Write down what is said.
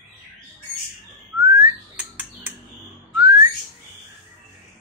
(no speech)